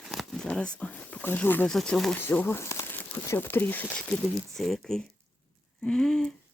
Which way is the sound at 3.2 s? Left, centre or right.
Left.